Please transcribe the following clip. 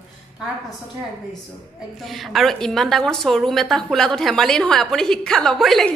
তাৰ পাছতহে আগবাঢ়িছোঁ একদম। আৰু ইমান ডাঙৰ শ্ব'ৰুম এটা খোলাটো ধেমালি নহয়, আপুনি শিক্ষা ল'বই লাগিব।